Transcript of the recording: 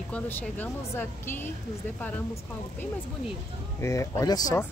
E quando chegamos aqui, nos deparamos com algo bem mais bonito. É, olha só.